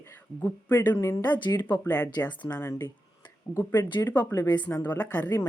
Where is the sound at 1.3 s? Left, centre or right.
Left.